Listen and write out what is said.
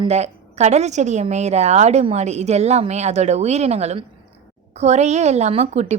அந்த கடலை செடியை மேய்கிற ஆடு மாடு இது எல்லாமே அதோட உயிரினங்களும் குறையே இல்லாமல் குட்டி.